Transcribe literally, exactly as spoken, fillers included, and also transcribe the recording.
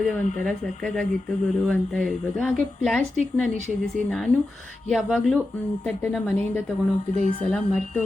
ಒಂಥರ ಸಖತ್ತಾಗಿತ್ತು ಗುರು ಅಂತ ಹೇಳ್ಬೋದು. ಹಾಗೆ ಪ್ಲಾಸ್ಟಿಕ್ನ ನಿಷೇಧಿಸಿ. ನಾನು ಯಾವಾಗಲೂ ತಟ್ಟೆನ ಮನೆಯಿಂದ ತೊಗೊಂಡು ಹೋಗ್ತಿದ್ದೆ, ಈ ಸಲ ಮರೆತು.